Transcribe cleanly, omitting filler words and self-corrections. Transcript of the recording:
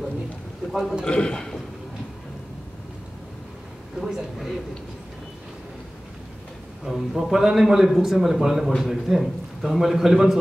भन्ने त्यो कल्पना। पहिला नै मैले बुक चाहिँ मैले पहिला नै पढिसकेको थिएँ, तर मैले कहिले पनि।